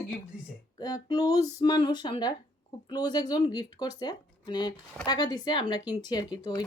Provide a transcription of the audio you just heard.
Gift দিছে। Close মানুষ, আমরা খুব ক্লোজ একজন গিফট করছে, মানে টাকা দিছে, আমরা কিনছি আর কি। তো ওই।